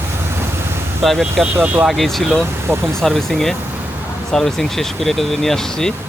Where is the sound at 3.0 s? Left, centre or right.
Centre.